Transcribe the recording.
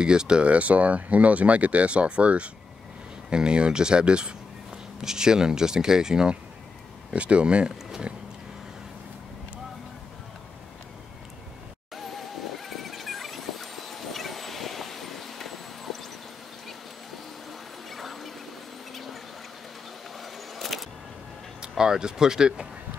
He gets the SR. Who knows, he might get the SR first. And then you'll just have this just chilling just in case, you know. It's still mint. All right, just pushed it.